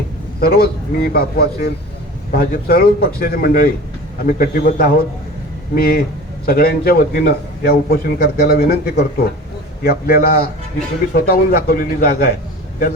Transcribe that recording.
सर्वच मी बापू असेल, भाजप सर्वच पक्षाचे मंडळी आम्ही कटिबद्ध आहोत. मी सगळ्यांच्या वतीनं या उपोषणकर्त्याला विनंती करतो की आपल्याला जी तुम्ही स्वतःहून दाखवलेली जागा आहे त्या.